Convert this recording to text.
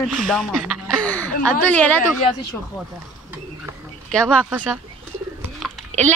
अब्दुल ये ले तू। क्या वापस आ।